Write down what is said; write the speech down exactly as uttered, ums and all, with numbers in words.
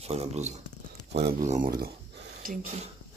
Fajna bluza. Fajna bluza, mordo. Dzięki.